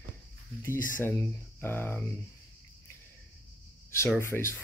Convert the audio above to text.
Decent surface.